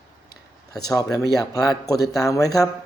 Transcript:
ถ้าชอบและไม่อยากพลาดกดติดตามไว้ครับ